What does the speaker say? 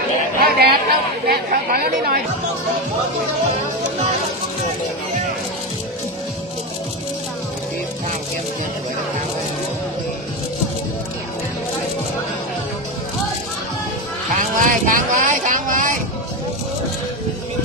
แดดแล้วแดดขอแล้วนี่หน่อย ข้าวเค็มสวยนะครับ ค้างไว้ค้างไว้ค้างไว้